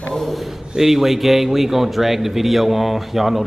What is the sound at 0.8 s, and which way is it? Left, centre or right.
Speech, centre.